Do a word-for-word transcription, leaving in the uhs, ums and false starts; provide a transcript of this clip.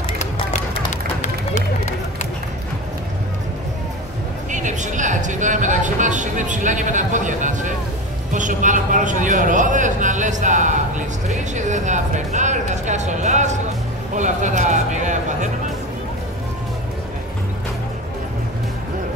Είναι ψηλά, έτσι, τώρα μεταξύ μας είναι ψηλά και με τα πόδια να είσαι. Πόσο μάλλον πάνω σε δύο ρόδες, να λες θα γλιστρήσει, δεν θα φρενάρει, θα σκάσει το λάστιχο, όλα αυτά τα μοιραία παθαίνουμε.